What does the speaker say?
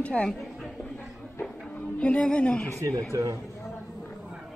Time. You never know. You see that.